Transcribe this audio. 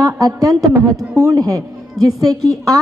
अत्यंत महत्वपूर्ण है, जिससे कि।